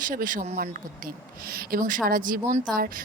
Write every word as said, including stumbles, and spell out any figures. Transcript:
হিসেবে সম্মান করতেন এবং সারা জীবন তার।